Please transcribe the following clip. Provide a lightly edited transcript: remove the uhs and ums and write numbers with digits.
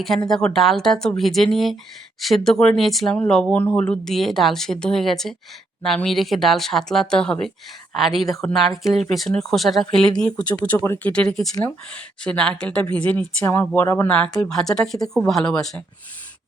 এখানে দেখো ডালটা তো ভেজে নিয়ে সেদ্ধ করে নিয়েছিলাম, লবণ হলুদ দিয়ে ডাল সেদ্ধ হয়ে গেছে, নামিয়ে রেখে ডাল সাতলাতে হবে। আর এই দেখো নারকেলের পেছনের খোসাটা ফেলে দিয়ে কুচো কুচো করে কেটে রেখেছিলাম, সে নারকেলটা ভেজে নিচ্ছে। আমার বর আবার নারকেল ভাজাটা খেতে খুব ভালোবাসে।